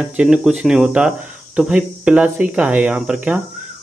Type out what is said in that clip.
चिन्ह कुछ नहीं होता, तो भाई प्लस ही का है यहाँ पर, क्या?